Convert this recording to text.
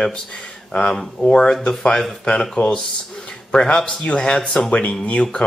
Or the Five of Pentacles, perhaps you had somebody new come.